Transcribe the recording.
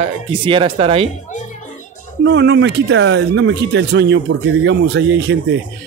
Quisiera estar ahí. No, no me quita el sueño porque, digamos, ahí hay gente.